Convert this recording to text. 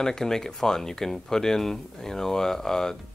Can make it fun. You can put in, a